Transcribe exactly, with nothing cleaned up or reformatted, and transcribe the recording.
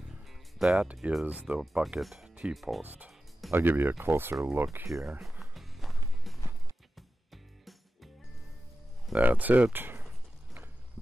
That is the bucket T-post. I'll give you a closer look here. That's it.